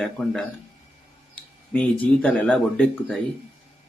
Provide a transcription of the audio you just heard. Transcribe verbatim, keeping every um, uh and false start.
లేకుండా మీ జీవితాలు ఎలా ఒడ్డెక్కుతాయి?